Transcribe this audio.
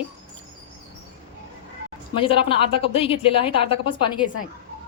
म्हणजे जर आपण अर्धा कप दही घेतलेलं आहे तर अर्धा कपच पाणी घ्यायचं आहे.